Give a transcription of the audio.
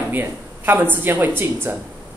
里面，它们之间会竞争。